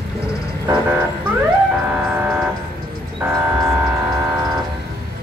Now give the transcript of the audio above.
(no speech)